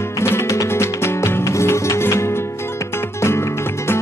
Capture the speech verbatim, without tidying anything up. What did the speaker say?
(no speech)